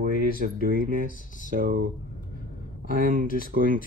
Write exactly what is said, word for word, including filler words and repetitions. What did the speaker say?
Ways of doing this, so I am just going to.